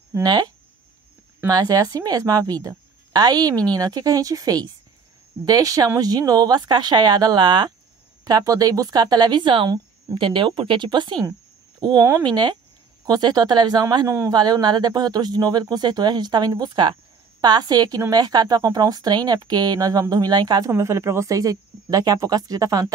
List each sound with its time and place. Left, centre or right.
0.2 s speech: right
1.5 s a woman's voice: right
8.2 s speech: right
13.0 s speech: right
14.0 s a man's voice: right
14.3 s speech: right
20.7 s speech: right